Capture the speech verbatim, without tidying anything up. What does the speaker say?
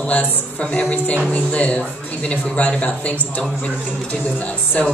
Less from everything we live, even if we write about things that don't have anything to do with us. So.